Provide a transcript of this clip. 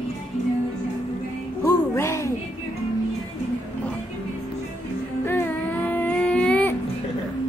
Hooray!